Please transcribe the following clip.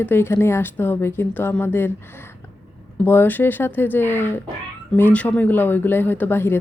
তো এখানেই আসতে হবে, কিন্তু আমাদের বয়সের সাথে যে মেন সময়গুলো ওইগুলাই হয়তো বাহিরে।